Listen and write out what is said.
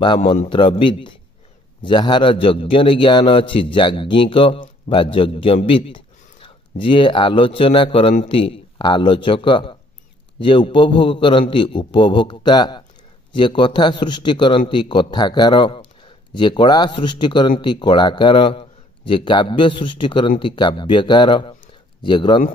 ବା ମନ୍ତ୍ରବିତ୍, ଯାହାର ଯଜ୍ଞରେ ଜ୍ଞାନ ଅଛି ଯାଜ୍ଞିକ ବା ଯଜ୍ଞବିତ୍, ଯିଏ ଆଲୋଚନା କରନ୍ତି ଆଲୋଚକ, ଯିଏ ଉପଭୋଗ କରନ୍ତି ଉପଭୋକ୍ତା, ଯିଏ କଥା ସୃଷ୍ଟି କରନ୍ତି କଥାକାର, ଯିଏ କଳା ସୃଷ୍ଟି କରନ୍ତି କଳାକାର, ଯିଏ କାବ୍ୟ ସୃଷ୍ଟି କରନ୍ତି କାବ୍ୟକାର, ଯିଏ ଗ୍ରନ୍ଥ।